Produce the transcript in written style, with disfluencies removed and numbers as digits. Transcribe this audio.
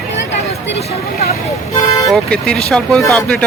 কাগজ 30 সাল পর্যন্ত আপডেট। ওকে, 30 সাল পর্যন্ত আপডেট।